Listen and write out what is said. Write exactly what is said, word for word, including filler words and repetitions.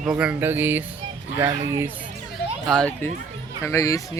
അപ്പോൾ കണ്ടോ ഗെയ്സ്, ഇതാണ് ഗെയ്സ് പാർക്ക്. കണ്ടോ ഗെയ്സ്.